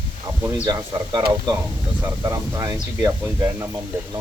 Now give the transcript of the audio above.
आपण जहाँ सरकार आवता तो सरकार आमचा आहे की बी आपण जाहीरनामा लेखलो.